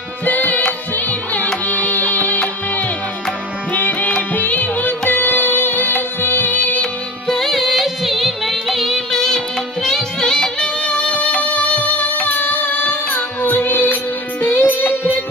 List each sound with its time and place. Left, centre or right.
0.2 s music: left
3.7 s music: left
6.8 s music: centre; by 15.1 s left